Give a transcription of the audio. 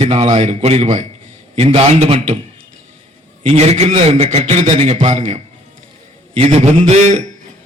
4000 கோடி ரூபாய் இந்த ஆண்டு மட்டும். இங்க இருக்கின்ற இந்த கட்டிடத்தை நீங்க பாருங்க. இது வந்து